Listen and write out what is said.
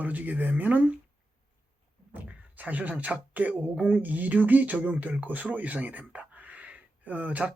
벌어지게 되면은 사실상 작계 5026이 적용될 것으로 예상이 됩니다.